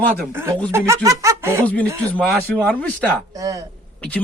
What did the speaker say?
9300 maaşı varmış da.